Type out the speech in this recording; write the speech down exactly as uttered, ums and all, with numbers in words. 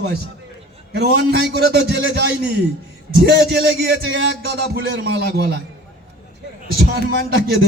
ভালোবাসি। কারণ অন্যায় করে তো জেলে যায়নি, যে জেলে গিয়েছে এক গাদা ফুলের মালা গলায়, সম্মানটা কে দেবে?